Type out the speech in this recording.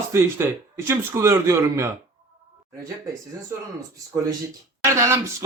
Bastı işte. İçim sıkılıyor diyorum ya. Recep Bey, sizin sorununuz psikolojik. Nerede lan psikoloji?